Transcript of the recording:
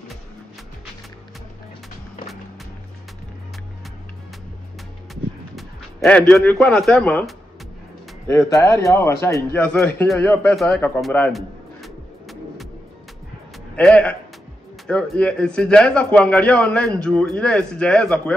Ndio nilikuwa nasema tayari hao washaingia, so hiyo pesa weka kwa mradi. Sijaweza kuangalia online juu ile sijaweza.